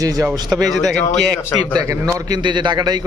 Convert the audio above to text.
জি জি অবশ্যই। তবে এই যে দেখেন কি অ্যাক্টিভ, দেখেন নর কিন্তু এই যে ডাকাডাকি।